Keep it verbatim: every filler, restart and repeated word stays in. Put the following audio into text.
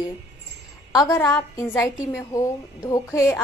अगर आप एंजाइटी में हो, धोखे।